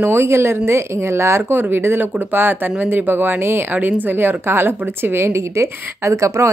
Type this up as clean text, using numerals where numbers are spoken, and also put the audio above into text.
நோய்கள்லேருந்து எங்கள் எல்லாருக்கும் ஒரு விடுதலை கொடுப்பா தன்வந்திரி பகவானே அப்படின்னு சொல்லி அவர் காலை பிடிச்சி வேண்டிக்கிட்டு அதுக்கப்புறம்.